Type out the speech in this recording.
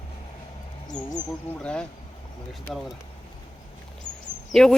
ಹೂವು ಕೊಟ್ಕೊಂಡ್ಬಿಟ್ರೆ ಎಷ್ಟು ಥರ ಹೋಗಲ್ಲ. ಇವಾಗ.